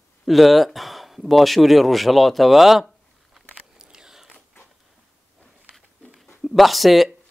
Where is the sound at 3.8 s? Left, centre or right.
Centre.